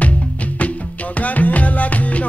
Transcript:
Ọ̀gá ni ẹ́ láti inú.